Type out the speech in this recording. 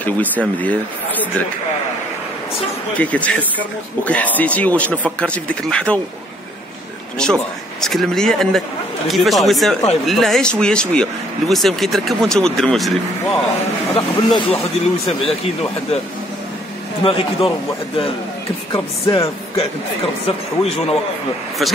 الوسام ديالك في صدرك كي كتحس وكي حسيتي وشنو فكرتي في ديك اللحظة؟ شوف تكلم ليا انك كيفاش الوسام، لا هي شوية شوية الوسام كيتركب وانت ود المشرف. أنا قبل هاد اللحظة ديال الوسام بعدا كاين واحد دماغي كيدور بواحد، كنفكر بزاف كاع، كنفكر بزاف د الحوايج وأنا واقف. فاش.